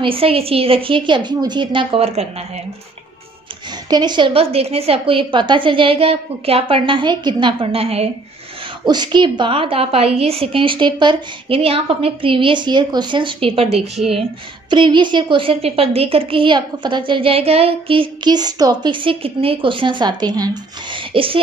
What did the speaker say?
हमेशा ये चीज़ रखिए कि अभी मुझे इतना कवर करना है। तो यानी सिलेबस देखने से आपको ये पता चल जाएगा आपको क्या पढ़ना है, कितना पढ़ना है। उसके बाद आप आइए सेकेंड स्टेप पर, यानी आप अपने previous year questions paper देखिए। Previous year question paper देख करके ही आपको पता चल जाएगा कि किस टॉपिक से कितने क्वेश्चंस आते हैं। इससे।